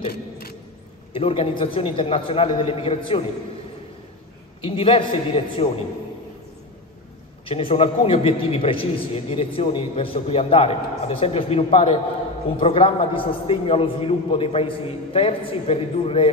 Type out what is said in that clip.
E l'Organizzazione Internazionale delle Migrazioni in diverse direzioni. Ce ne sono alcuni obiettivi precisi e direzioni verso cui andare, ad esempio sviluppare un programma di sostegno allo sviluppo dei paesi terzi per ridurre